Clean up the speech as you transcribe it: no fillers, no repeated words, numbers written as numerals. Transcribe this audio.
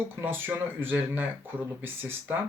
Nosyonu üzerine kurulu bir sistem.